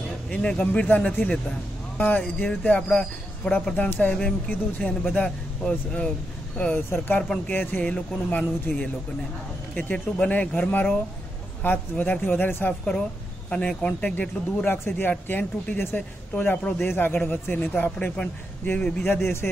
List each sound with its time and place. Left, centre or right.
0.3 s speech: centre
6.6 s speech: left
7.2 s speech: centre
7.5 s speech: left
13.5 s speech: centre
19.0 s speech: left